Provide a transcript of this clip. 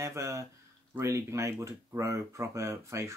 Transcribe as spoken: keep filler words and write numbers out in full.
Never really been able to grow proper facial.